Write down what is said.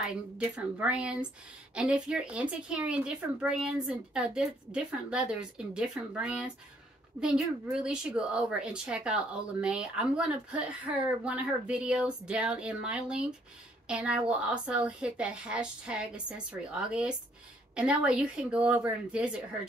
Different brands. And if you're into carrying different brands and different leathers in different brands, then you really should go over and check out Olamaie. I'm going to put one of her videos down in my link, and I will also hit that hashtag Accessory August, and that way you can go over and visit her.